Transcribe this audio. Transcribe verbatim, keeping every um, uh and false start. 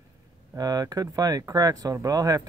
Uh, couldn't find any cracks on it, but I'll have to.